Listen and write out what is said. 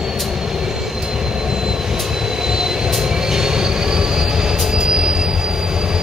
(no speech)